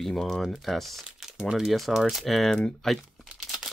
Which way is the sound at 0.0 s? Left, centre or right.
Centre.